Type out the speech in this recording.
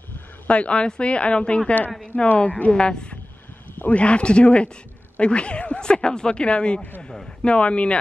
Like, honestly, I don't think that, no, yes. We have to do it. Like, Sam's looking at me. No, I mean,